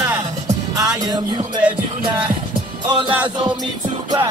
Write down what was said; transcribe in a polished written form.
I am you mad, you not. All eyes on me, Tupac.